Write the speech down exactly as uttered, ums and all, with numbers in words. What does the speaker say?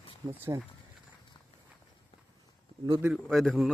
বুঝছেন? নদীর ওই দেখুন।